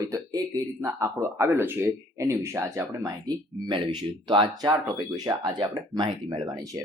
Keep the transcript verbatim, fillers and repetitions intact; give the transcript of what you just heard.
તો એ કઈ રીતના આંકડો આવેલો છે એની વિશે આજે આપણે માહિતી મેળવીશું. તો આ ચાર ટોપિક વિશે આજે આપણે માહિતી મેળવવાની છે.